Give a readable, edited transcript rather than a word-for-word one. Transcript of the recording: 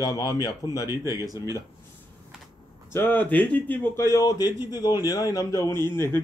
마음이 아픈 날이 되겠습니다. 자, 돼지띠 볼까요? 돼지띠도 오늘 연하의 남자분이 있네.